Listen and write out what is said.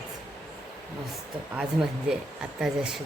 मस्त आज म्हणजे आत्ता जस्ट.